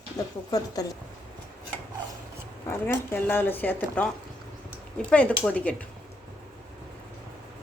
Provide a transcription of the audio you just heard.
இந்த குக்கர் தள்ளி பாருங்கள், எல்லாம் அதில் சேர்த்துட்டோம். இப்போ இது கொதிக்கட்டும்.